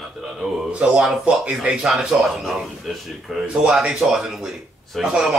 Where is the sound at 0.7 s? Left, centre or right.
Centre.